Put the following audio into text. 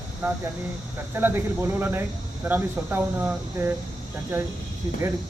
ना त्यांनी चर्चेला देखील बोलवलं नाही, तर आम्ही स्वतःहून इथे त्यांच्याशी भेट.